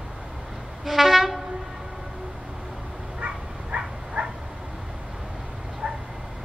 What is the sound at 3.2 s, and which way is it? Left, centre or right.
Bow-wow, right.